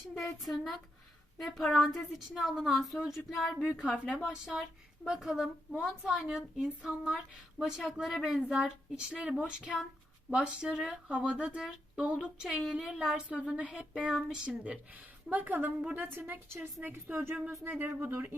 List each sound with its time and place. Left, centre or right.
0.1 s a woman's voice: centre; by 18.2 s right